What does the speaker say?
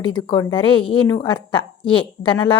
ಬಡಿದುಕೊಂಡರೆ ಏನು ಅರ್ಥ? ಎ. ಧನಲಾಭ.